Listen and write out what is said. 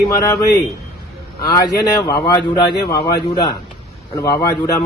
મારા ભાઈ, આ છે ને વાવાઝોડા છે, વાવાઝોડા. અને વાવાઝોડામાં.